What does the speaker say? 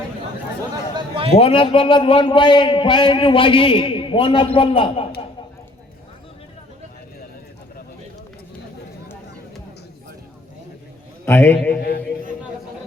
Bonus Balla 1 point, point Waghi. Bonus Balla. आहे.